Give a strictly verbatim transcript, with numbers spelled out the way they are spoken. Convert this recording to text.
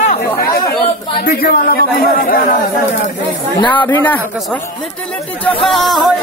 DJ वाला बाबू मेरा गाना ना अभी ना। लिट्टी लिट्टी चोखा।